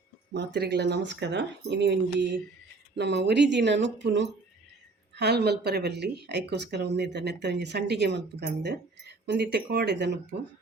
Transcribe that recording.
ಮಾತ್ರೆಗಳ ನಮಸ್ಕಾರ. ಇನಿ ಒಂಜಿ ನಮ್ಮ ಒರಿದಿನ ನುಪ್ಪುನು ಹಾಲು ಮಲ್ಪರೆ ಬಲ್ಲಿ, ಐಕೋಸ್ಕರ ಒಂದಿತ್ತ ನೆತ್ತ ಒಂಜಿ ಸಂಡಿಗೆ ಮಲ್ಪುಗಂದು. ಒಂದಿತ್ತೆ ಕೋಡೆದ ನುಪ್ಪು.